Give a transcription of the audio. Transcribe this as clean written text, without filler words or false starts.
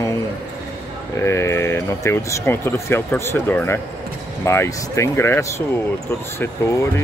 Não tem o desconto do fiel torcedor, né? Mas tem ingresso, todos os setores.